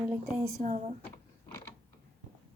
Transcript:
Birlikte iyisini alalım.